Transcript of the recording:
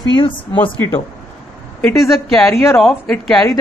Anopheles mosquito. It is a carrier of, it carry the